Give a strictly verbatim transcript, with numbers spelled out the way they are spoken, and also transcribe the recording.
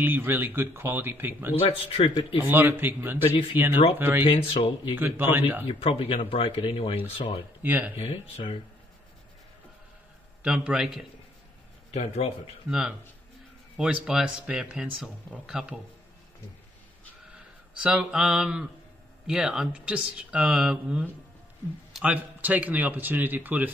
Really good quality pigment. Well, that's true, but if you, A lot of pigment But if you and a drop the very pencil, you good binder. probably, You're probably going to break it anyway inside. Yeah. Yeah. So Don't break it. Don't drop it. No. Always buy a spare pencil or a couple. So, um, yeah, I'm just, uh, I've taken the opportunity to put a